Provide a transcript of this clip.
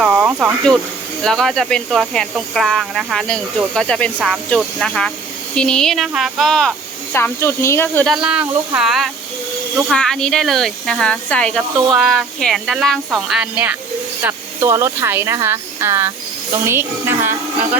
2 2 จุด แล้วก็จะเป็นตัวแขนตรงกลางนะคะ1จุดก็จะเป็น 3 จุดนะคะ ทีนี้นะคะก็ 3 จุดนี้ก็คือด้านล่างลูกค้า ลูกค้าอันนี้ได้เลยนะคะ ใส่กับตัวแขนด้านล่าง 2 อันเนี่ยกับตัวรถไถนะคะ ตรงนี้นะคะมันก็